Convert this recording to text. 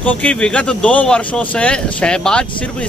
क्योंकि विगत 2 वर्षों से शहबाज सिर्फ।